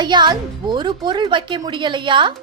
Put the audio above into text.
கையால் ஒரு பொருள் வைக்க முடியலையா?